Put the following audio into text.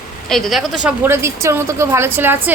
এই তো দেখো তো সব ভরে দিচ্ছে, ওর মতো কেউ ভালো ছেলে আছে।